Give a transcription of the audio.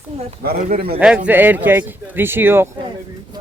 Zarar vermez. Hepsi erkek, dişi yok.